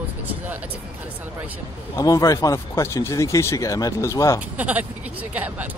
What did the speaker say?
Which is a different kind of celebration. And one very final question, do you think he should get a medal as well? I think he should get a medal.